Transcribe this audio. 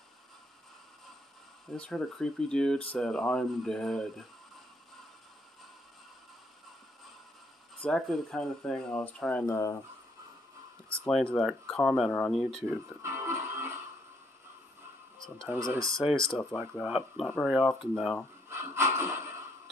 I just heard a creepy dude said, "I'm dead." Exactly the kind of thing I was trying to explain to that commenter on YouTube. Sometimes they say stuff like that. Not very often, though.